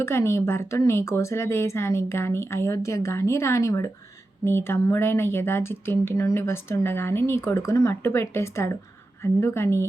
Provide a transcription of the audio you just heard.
అందుకని భరతుడిని కోసల దేశానికి కానీ అయోధ్యకు కానీ రానివ్వడు. నీ తమ్ముడైన యుధాజిత్తు ఇంటి నుండి వస్తుండగానే నీ కొడుకును మట్టు పెట్టేస్తాడు. అందుకని.